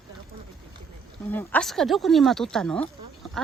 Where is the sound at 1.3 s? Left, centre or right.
Centre.